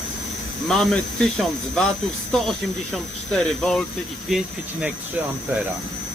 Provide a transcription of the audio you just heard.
Mamy 1000 watów, 184 V i 5,3 ampera.